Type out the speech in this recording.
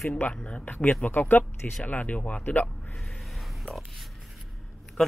Phiên bản đặc biệt và cao cấp thì sẽ là điều hòa tự động. Đó. Còn